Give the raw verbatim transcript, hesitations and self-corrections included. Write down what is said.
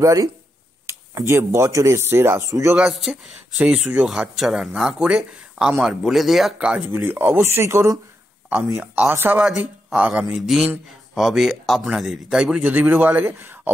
ফেব্রুয়ারি যে বছরের সেরা সুযোগ আসছে, সেই সুযোগ হাতছাড়া না করে আমার বলে দেয়া কাজগুলি অবশ্যই করুন। আমি আশাবাদী আগামী দিন হবে আপনাদেরই। তাই বলি, যদি ভিডিও ভালো লাগে।